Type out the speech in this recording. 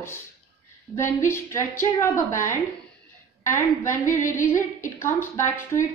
When we stretch a rubber band and when we release it, it comes back to its